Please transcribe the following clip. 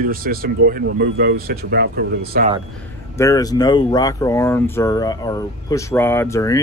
System, go ahead and remove those, set your valve cover to the side. There is no rocker arms or push rods or